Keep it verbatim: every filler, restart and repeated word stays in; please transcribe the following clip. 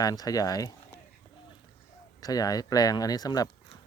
การขยาย ขยายแปลงอันนี้สำหรับ